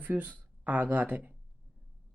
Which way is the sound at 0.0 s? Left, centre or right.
Right.